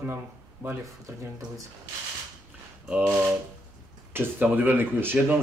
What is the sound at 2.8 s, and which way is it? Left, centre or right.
Speech, centre.